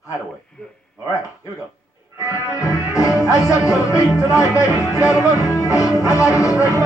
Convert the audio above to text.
Hideaway. All right, here we go. That's it for the beat tonight, ladies and gentlemen. I'd like to bring